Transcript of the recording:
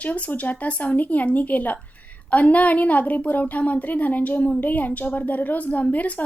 सुजाता सौनिक यांनी केलं. अन्न आणि नागरी पुरवठा मंत्री धनंजय मुंडे यांच्यावर दररोज गंभीर.